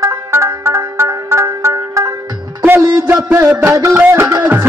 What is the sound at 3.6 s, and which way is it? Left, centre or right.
Music, right.